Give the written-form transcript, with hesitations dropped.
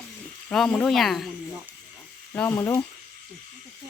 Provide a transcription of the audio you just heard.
ลองมึงดูย่า ลองมึงดู